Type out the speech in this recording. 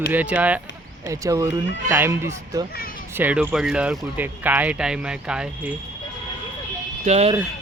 सूर्याच्या याच्यावरून टाईम दिसतं, शॅडो पडल्यावर कुठे काय टाईम आहे काय हे. तर.